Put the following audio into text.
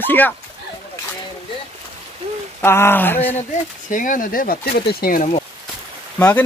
Senga. Aro ianode senganode bate bate sengana mo. Magen.